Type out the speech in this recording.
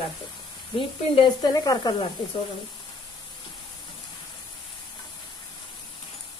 బియ్య పిండి వేస్తేనే కరకరలాడుతాయి చూడండి.